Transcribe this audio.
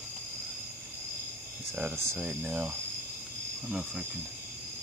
He's out of sight now. I don't know if I can.